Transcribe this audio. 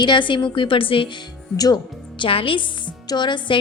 રાશિ મૂકવી પડશે. જો 40 ચોરસ.